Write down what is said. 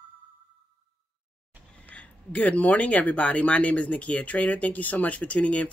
Good morning, everybody. My name is Nakeia Trader. Thank you so much for tuning in.